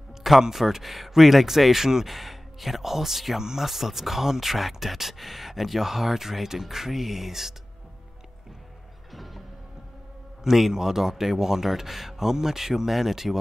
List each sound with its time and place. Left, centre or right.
0.4 s speech: centre
9.1 s music: centre
10.4 s speech: centre